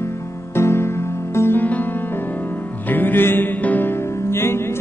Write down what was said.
လူတွေငြိမ်